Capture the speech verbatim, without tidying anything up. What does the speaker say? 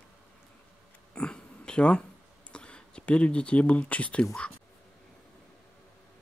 Все. Теперь у детей будут чистые уши.